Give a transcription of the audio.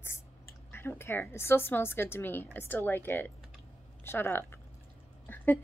I don't care. It still smells good to me. I still like it. Shut up.